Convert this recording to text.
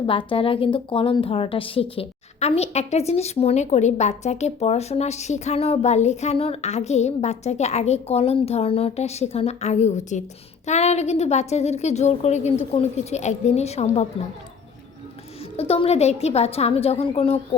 বাচ্চারা কিন্তু কলম ধরাটা শেখে। আমি একটা জিনিস মনে করি, বাচ্চাকে পড়াশোনা শেখানোর বা লেখানোর আগে বাচ্চাকে আগে কলম ধরানোটা শেখানো আগে উচিত। তা নাহলে কিন্তু বাচ্চাদেরকে জোর করে কিন্তু কোনো কিছু একদিনে সম্ভব না। তো তোমরা দেখতেই পাচ্ছ, আমি যখন কোনো